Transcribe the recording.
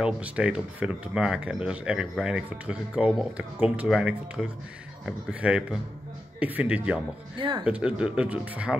Besteed om de film te maken en er is erg weinig voor teruggekomen, of er komt te weinig voor terug, heb ik begrepen. Ik vind dit jammer. Ja. Het verhaal.